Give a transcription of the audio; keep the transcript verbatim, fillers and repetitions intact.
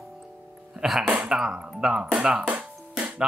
ドンドンドン。